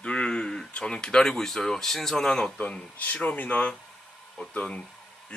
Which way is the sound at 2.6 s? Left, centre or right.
Left.